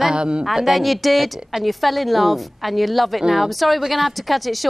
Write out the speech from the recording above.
And then you did, and you fell in love, and you love it now. I'm sorry we're going to have to cut it short.